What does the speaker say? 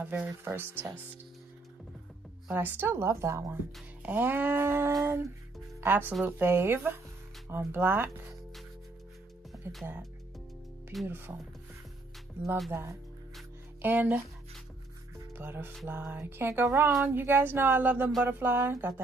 Very first test. But I still love that one. And absolute fave on black. Look at that. Beautiful. Love that. And butterfly. Can't go wrong. You guys know I love them butterfly. Got that.